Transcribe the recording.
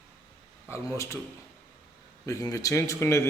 Almost మీకు ఇంకా చేయించుకునేది.